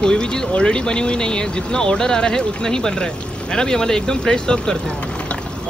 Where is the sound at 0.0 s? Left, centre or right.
Left.